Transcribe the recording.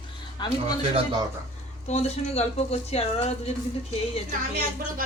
আমি তোমাদের সঙ্গে গল্প করছি আর ওরা দুজন কিন্তু খেয়েই যাচ্ছে। আমি একবার।